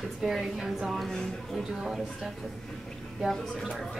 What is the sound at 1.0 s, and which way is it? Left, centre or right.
Speech, centre.